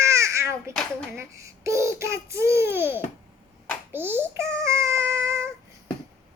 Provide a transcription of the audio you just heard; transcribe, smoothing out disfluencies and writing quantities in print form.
เอาปิกาจูหันหน้าปิกาจู ปิกา